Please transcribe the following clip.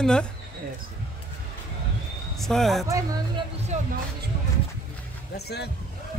Né? É, sim. Certo. Rapaz, não lembro do seu nome, desculpa. Tá certo.